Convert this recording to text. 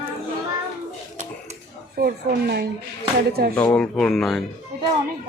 449, 450। 449। এটা অনেক।